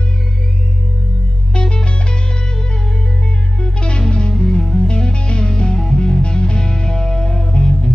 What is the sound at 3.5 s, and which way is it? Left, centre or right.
Music, left.